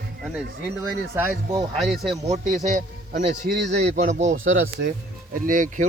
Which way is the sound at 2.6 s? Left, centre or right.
Right.